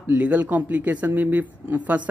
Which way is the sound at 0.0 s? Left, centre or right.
Centre.